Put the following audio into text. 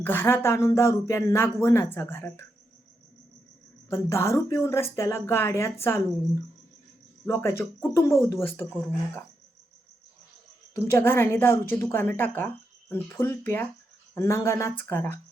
घरात आणून दारू प्या, नागवनाचा घरात. पण दारू पिऊन रस्त्याला गाड्या चालवून लोकांचे कुटुंब उद्ध्वस्त करू नका. तुमच्या घराने दारूची दुकानं टाका आणि फुल प्या आणि नंगा नाच करा.